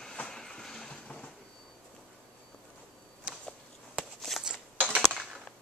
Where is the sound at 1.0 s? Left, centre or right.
Centre.